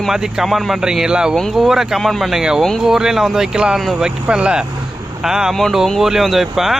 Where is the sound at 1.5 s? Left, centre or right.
Centre.